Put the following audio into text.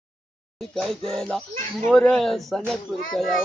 कह देला मोरे संजयपुर के।